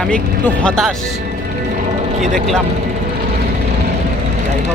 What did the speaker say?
আমি একটু হতাশ, কি দেখলাম। যাই হোক।